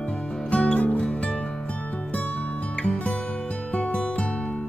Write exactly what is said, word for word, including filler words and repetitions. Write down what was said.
(no speech)